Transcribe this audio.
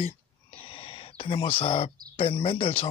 Tenemos a Ben Mendelsohn.